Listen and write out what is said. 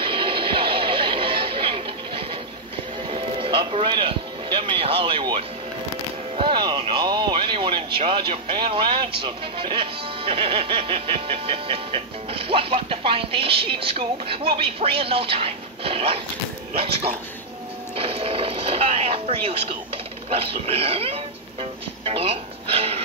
Operator, get me Hollywood. I don't know, anyone in charge of paying ransom. What luck to find these sheets, Scoob. We'll be free in no time. Right, let's go. After you, Scoob. That's me.